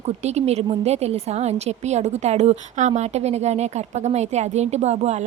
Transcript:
కుట్టికి మీరు ముందే తెలుసా అని చెప్పి అడుగుతాడు. ఆ మాట వినగానే కర్పగం అయితే అదేంటి బాబు అలా